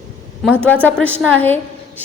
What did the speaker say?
महत्त्वाचा प्रश्न आहे.